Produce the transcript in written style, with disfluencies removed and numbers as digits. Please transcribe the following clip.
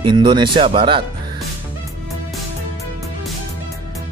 Indonesia Barat.